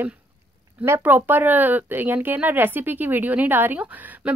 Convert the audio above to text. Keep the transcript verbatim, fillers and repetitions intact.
मैं प्रॉपर यानी कि ना रेसिपी की वीडियो नहीं डाल रही हूँ, मैं।